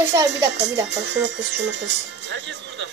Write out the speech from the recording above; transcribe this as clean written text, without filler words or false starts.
Arkadaşlar, bir dakika, bir dakika. Şunu kız, şunu kız. Herkes burada.